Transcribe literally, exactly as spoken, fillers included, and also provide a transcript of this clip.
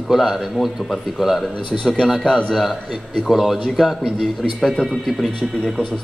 Particolare, molto particolare, nel senso che è una casa ecologica, quindi rispetta tutti i principi di ecosostenibilità.